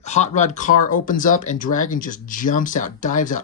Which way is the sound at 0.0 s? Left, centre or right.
Centre.